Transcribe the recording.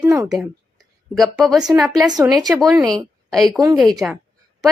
नव्हत्या. गप्प बसून आपल्या सुनेचे बोलणे ऐकून घ्यायच्या.